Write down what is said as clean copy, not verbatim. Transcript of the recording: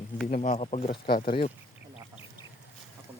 Hindi na makakapag-grass cutter yun. Wala ka. Ako.